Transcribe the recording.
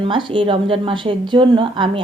মাস, এই রমজান মাসের জন্য আমি।